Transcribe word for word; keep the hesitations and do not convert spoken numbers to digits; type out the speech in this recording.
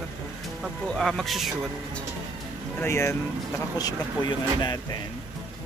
Magpo, uh, mag-shoot. Ayan, nakakusyo na po yung ano natin.